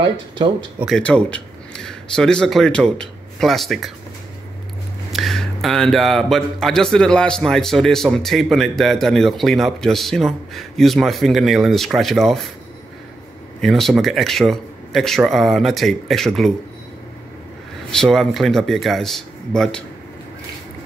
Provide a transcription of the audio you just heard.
Right? Tote? Okay, tote. So this is a clear tote, plastic. And but I just did it last night, so there's some tape on it that I need to clean up. Just, you know, use my fingernail and just scratch it off. You know, some like extra, not tape, extra glue. So I haven't cleaned up yet, guys, but.